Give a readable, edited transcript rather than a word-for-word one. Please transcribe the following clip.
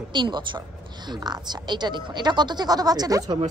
3 বছর। আচ্ছা, এটা দেখুন, এটা কত থেকে কত বাচ্চাদের?